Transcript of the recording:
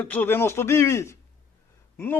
999. Ну,